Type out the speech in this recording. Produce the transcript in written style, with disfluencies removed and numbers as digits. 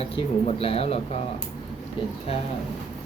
ขี้หูหมดแล้วเราก็เปลี่ยนข้าง